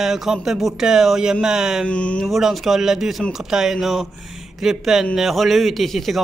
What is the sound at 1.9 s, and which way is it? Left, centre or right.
Speech, left.